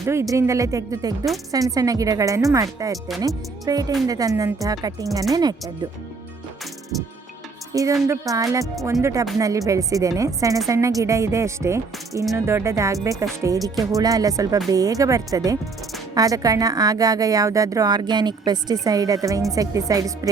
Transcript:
ಇದರಿಂದಲೇ ತೆಗೆದು ತೆಗೆದು ಸಣ್ಣ ಸಣ್ಣ ಗಿಡಗಳನ್ನು ಮಾಡ್ತಾ ಇರ್ತೇನೆ. ಪೇಟೆಯಿಂದ ತಂದಂತಹ ಕಟ್ಟಿಂಗನ್ನೇ ನೆಟ್ಟದ್ದು. ಇದೊಂದು ಪಾಲಕ್ ಒಂದು ಟಬ್ನಲ್ಲಿ ಬೆಳೆಸಿದ್ದೇನೆ. ಸಣ್ಣ ಸಣ್ಣ ಗಿಡ ಇದೆ ಅಷ್ಟೇ, ಇನ್ನು ದೊಡ್ಡದಾಗಬೇಕಷ್ಟೇ. ಇದಕ್ಕೆ ಹುಳ ಎಲ್ಲ ಸ್ವಲ್ಪ ಬೇಗ ಬರ್ತದೆ. ಆದ ಕಾರಣ ಆಗಾಗ ಯಾವುದಾದ್ರೂ ಆರ್ಗ್ಯಾನಿಕ್ ಪೆಸ್ಟಿಸೈಡ್ ಅಥವಾ ಇನ್ಸೆಕ್ಟಿಸೈಡ್ ಸ್ಪ್ರೇ.